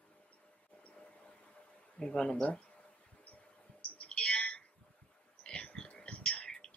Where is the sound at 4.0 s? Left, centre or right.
Left.